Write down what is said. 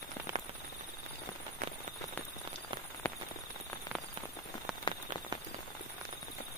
(no speech)